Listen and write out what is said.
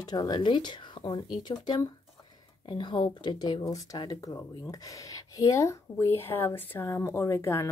Little lid on each of them and hope that they will start growing. Here we have some oregano.